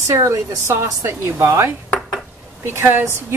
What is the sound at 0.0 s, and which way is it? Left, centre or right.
A woman's voice, right.